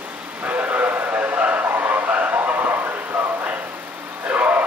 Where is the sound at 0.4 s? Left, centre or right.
Right.